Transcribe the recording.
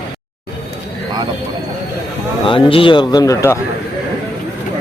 5 ചെറുതുണ്ട് കേട്ടോ.